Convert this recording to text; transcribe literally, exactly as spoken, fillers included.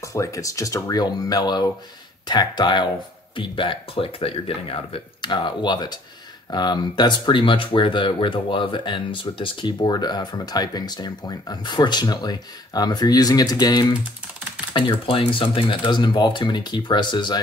click. It's just a real mellow, tactile feedback click that you're getting out of it. Uh, love it. Um, that's pretty much where the where the love ends with this keyboard uh, from a typing standpoint, unfortunately. Um, if you're using it to game and you're playing something that doesn't involve too many key presses, I